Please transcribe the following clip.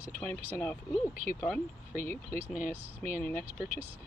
It's a 20% off coupon for you. Please may assist me on your next purchase.